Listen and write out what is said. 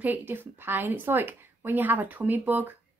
Completely different pain. It's like when you have a tummy bug.